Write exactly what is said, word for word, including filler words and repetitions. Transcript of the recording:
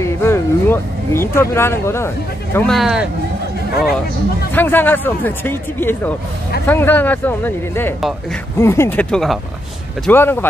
응원, 인터뷰를 하는 거는 정말 어, 상상할 수 없는, 제이티비에서 상상할 수 없는 일인데, 어, 국민 대통합 좋아하는 거.